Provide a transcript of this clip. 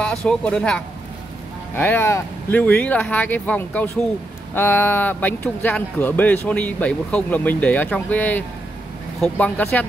Mã số của đơn hàng. Đấy là lưu ý là hai cái vòng cao su bánh trung gian cửa B Sony 710 là mình để ở trong cái hộp băng cassette.